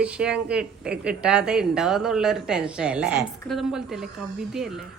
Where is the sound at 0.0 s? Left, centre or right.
Centre.